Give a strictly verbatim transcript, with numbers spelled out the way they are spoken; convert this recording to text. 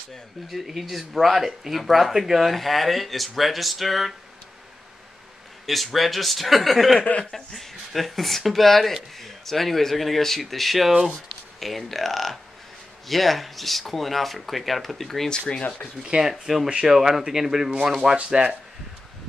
He just, he just brought it. He brought the gun. I had it. It's registered. It's registered. That's about it. Yeah. So anyways, we're gonna go shoot the show, and uh, yeah, just cooling off real quick. Gotta put the green screen up because we can't film a show. I don't think anybody would wanna watch that.